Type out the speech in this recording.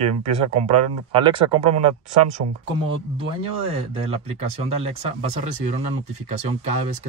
Y empieza a comprar. Alexa, cómprame una Samsung. Como dueño de la aplicación de Alexa, vas a recibir una notificación cada vez que